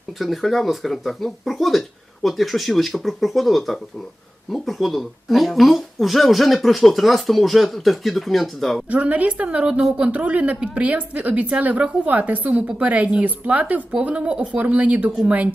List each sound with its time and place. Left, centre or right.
0.2 s speech: centre
8.9 s a woman's voice: right